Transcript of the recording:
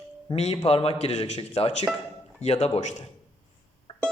Mi parmak girecek şekilde açık ya da boş tel.